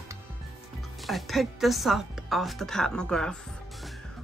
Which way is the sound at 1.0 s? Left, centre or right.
Centre.